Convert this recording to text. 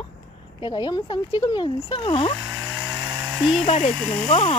내가 영상 찍으면서 이발해 주는 거.